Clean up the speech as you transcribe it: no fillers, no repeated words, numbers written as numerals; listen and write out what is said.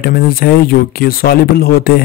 Vitamin है जो कि सॉल्युबल होते हैं।